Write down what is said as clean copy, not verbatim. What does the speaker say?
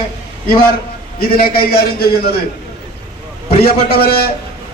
ഇവർ ഇതിനെ കൈകാര്യം ചെയ്യുന്നത്. പ്രിയപ്പെട്ടവരെ.